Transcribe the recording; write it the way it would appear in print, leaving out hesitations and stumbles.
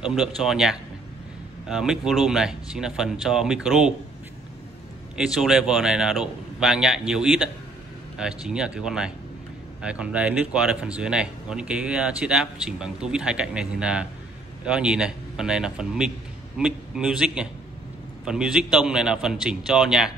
Âm lượng cho nhạc. Mic volume này chính là phần cho micro. Echo level này là độ vang nhại nhiều ít đấy. Đấy, chính là cái con này. Đấy, còn đây lướt qua đây phần dưới này có những cái chiết áp chỉnh bằng tua vít hai cạnh này thì là các bác nhìn này, phần này là phần mic music này, phần music tone này là phần chỉnh cho nhạc.